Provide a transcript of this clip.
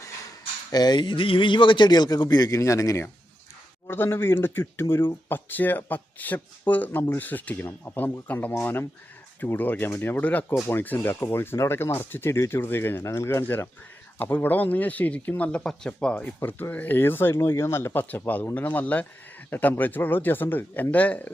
ഇത് ഈ വക ചെടികൾക്കൊക്കെ ഉപയോഗിക്കുന്നത് ഞാനെങ്ങനെയാണ്. അതുപോലെ തന്നെ വീടിന്റെ ചുറ്റും ഒരു പച്ചപ്പ് നമ്മൾ സൃഷ്ടിക്കണം. അപ്പോൾ നമുക്ക് കണ്ടമാനം ചൂട് കുറയ്ക്കാൻ പറ്റും. അവിടെ ഒരു അക്വാപോണിക്സ് ഉണ്ട്. അക്വാപോണിക്സിന്റെ അവിടെയൊക്കെ നിറച്ച് ചെടി വെച്ച് കൊടുത്തേക്കാം. ഞാൻ നിങ്ങൾക്ക് കാണിച്ചു തരാം. അപ്പോൾ ഇവിടെ വന്നു കഴിഞ്ഞാൽ ശരിക്കും നല്ല പച്ചപ്പാണ്. ഇപ്പുറത്ത് ഏത് സൈഡിൽ നോക്കിയാൽ നല്ല പച്ചപ്പാണ്. അതുകൊണ്ട് തന്നെ നല്ല ടെമ്പറേച്ചറുള്ള വ്യത്യാസമുണ്ട്. എന്റെ